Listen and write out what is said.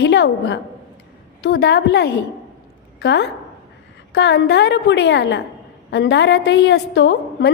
उभा, तो दाबलाही का? का अंधार पुढे आला? अंधारातही असतो.